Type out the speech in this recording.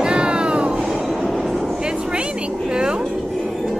No! It's raining, Pooh.